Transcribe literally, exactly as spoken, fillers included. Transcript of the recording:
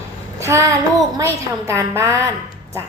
ถ้าลูกไม่ทำการบ้านจะ